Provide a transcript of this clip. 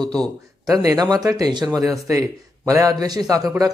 होतो. तर नैना मात्र टेन्शनमध्ये असते. मला या अद्वैतशी साखरपुडा.